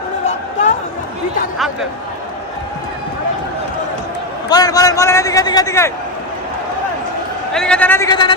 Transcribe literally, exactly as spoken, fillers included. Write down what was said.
রক্ত। হাত দেন। বলেন বলেন বলেন, এদিকে এদিকে এদিকে এদিকে দেন, এদিকে দেন।